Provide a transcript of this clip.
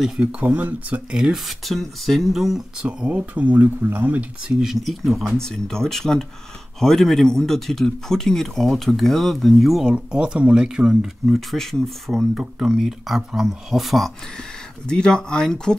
Herzlich willkommen zur 11. Sendung zur orthomolekularmedizinischen Ignoranz in Deutschland. Heute mit dem Untertitel Putting It All Together, The New Orthomolecular Nutrition von Dr. Med Abraham Hoffer. Wieder ein kurzer